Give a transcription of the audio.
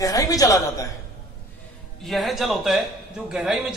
गहराई में चला जाता है। यह जल होता है जो गहराई में।